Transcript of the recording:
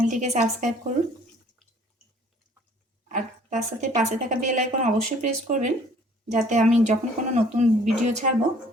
চ্যানেলটিকে সাবস্ক্রাইব করুন, আর তার সাথে পাশে থাকা বেল আইকন অবশ্যই প্রেস করবেন, যাতে আমি যখন কোনো নতুন ভিডিও ছাড়বো।